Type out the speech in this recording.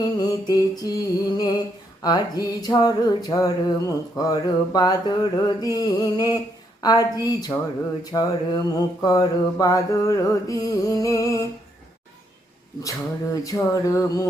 নিতে চিনে। আজি ঝড় ঝড় মুখর বাদর দিনে, আজি ঝড় ঝড় মুখর বাদর দিনে। ঝড় ঝড়।